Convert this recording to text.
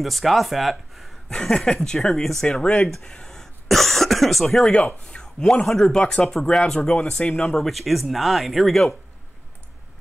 To scoff at. Jeremy is saying rigged. So here we go. $100 up for grabs. We're going the same number, which is 9. Here we go.